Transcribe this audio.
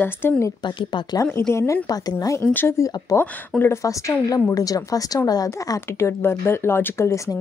Just minute பற்றி பார்க்கலாம். இது என்னென்னு பார்த்தீங்கன்னா, இன்டர்வியூ அப்போது உங்களோட ஃபஸ்ட் ரவுண்டில் முடிஞ்சிடும். ஃபஸ்ட் ரவுண்ட் அதாவது aptitude, verbal, logical reasoning.